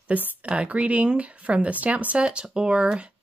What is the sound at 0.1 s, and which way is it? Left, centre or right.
Speech, right.